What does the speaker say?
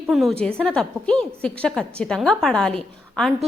ఇప్పుడు నువ్వు చేసిన తప్పుకి శిక్ష ఖచ్చితంగా పడాలి అంటూ.